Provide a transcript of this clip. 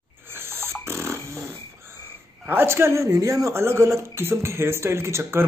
आजकल यार इंडिया में अलग अलग किस्म के हेयर स्टाइल के चक्कर।